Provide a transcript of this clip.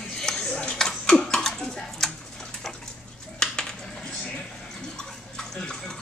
You've seen it?